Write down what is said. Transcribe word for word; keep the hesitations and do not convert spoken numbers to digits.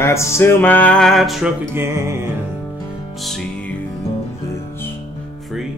I'd sell my truck again to see you this free.